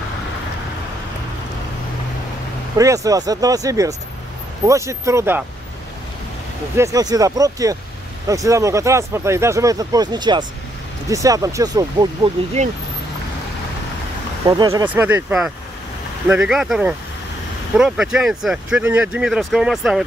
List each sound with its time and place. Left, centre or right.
2.8 s speech: centre
6.8 s speech: centre
12.6 s speech: right
14.5 s speech: centre